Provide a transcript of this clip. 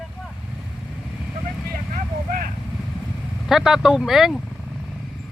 แค่ตาตุ่มเอง